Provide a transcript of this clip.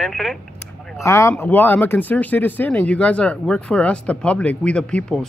Incident? Well, I'm a concerned citizen, and you guys work for us, the public, we the people.